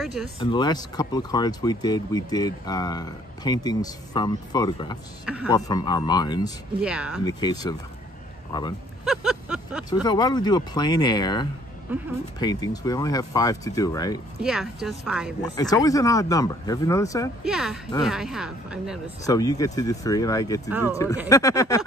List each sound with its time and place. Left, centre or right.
0.0 s speech: centre
0.4 s speech: centre
5.2 s speech: centre
5.5 s speech: centre
6.8 s speech: centre
7.2 s speech: centre
9.0 s a sound: centre
10.0 s speech: centre
11.9 s speech: centre
12.4 s speech: centre
14.4 s speech: centre
15.4 s speech: centre
17.5 s speech: centre
19.2 s speech: centre